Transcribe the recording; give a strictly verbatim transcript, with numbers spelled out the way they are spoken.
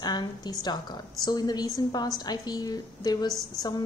And the Star card. So in the recent past, I feel there was some